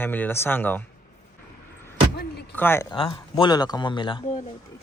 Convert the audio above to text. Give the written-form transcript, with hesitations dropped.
फॅमिलीला सांगावं. काय आ बोलवलं का मम्मीला? बोलवते.